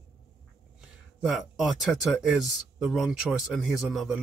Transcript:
that Arteta is the wrong choice and he's another.